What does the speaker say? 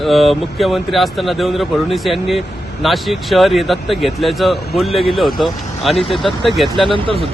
मुख्यमंत्री असताना देवेंद्र फडणवीस यांनी नाशिक शहर हे दत्तक घेतल्याचं बोललं गेलं होतं आणि ते दत्तक घेतल्यानंतर सुद्धा.